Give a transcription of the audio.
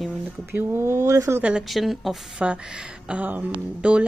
ముందుకు beautiful collection of Dola.